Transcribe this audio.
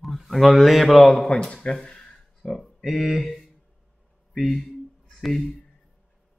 I'm going to label all the points, okay? So A, B, C,